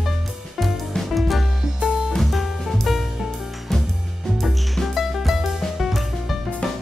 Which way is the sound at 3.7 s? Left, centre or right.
Centre.